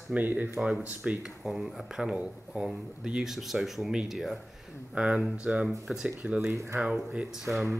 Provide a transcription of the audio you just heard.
Me if I would speak on a panel on the use of social media and particularly how it